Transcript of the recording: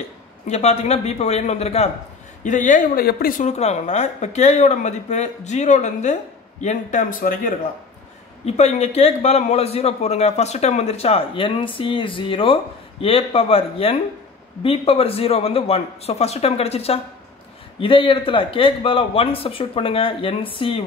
இங்கே பார்த்தீங்கன்னா B power n வந்திருக்கா? இதை ஏன் இவ்வளோ எப்படி சுருக்குனாங்கன்னா, இப்போ கேயோட மதிப்பு 0லேருந்து என் டேர்ம்ஸ் வரைக்கும் இருக்கலாம். இப்போ இங்கே கேக்கு பதிலாக மூல 0 போடுங்க. ஃபர்ஸ்ட் டேர்ம் வந்துருச்சா? nC0 a power n b power 0 வந்து 1. So first term கிடச்சிருச்சா? இதே இடத்துல கேக்கு பதிலாக 1 சப்ஸ்டியூட் பண்ணுங்க. nC.